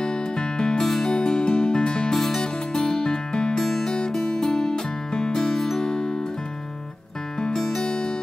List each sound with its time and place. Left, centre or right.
0.0 s music: left
2.1 s music: centre
2.4 s music: left
3.6 s music: centre
7.5 s music: centre
7.8 s music: left